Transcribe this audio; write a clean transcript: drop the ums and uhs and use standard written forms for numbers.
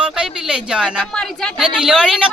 કઈ બી લઈ જવાના ને ડિલિવરીના.